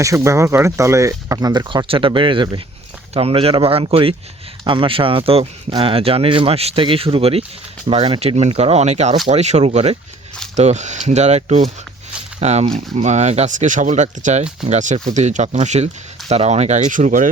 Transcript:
কীটনাশক ব্যবহার করেন তাহলে আপনাদের খরচাটা বেড়ে যাবে। তো আমরা যারা বাগান করি, আমরা সাধারণত জানুয়ারি মাস থেকেই শুরু করি বাগানে ট্রিটমেন্ট করা। অনেকে আরও পরেই শুরু করে। তো যারা একটু গাছকে সবল রাখতে চায়, গাছের প্রতি যত্নশীল, তারা অনেক আগেই শুরু করে।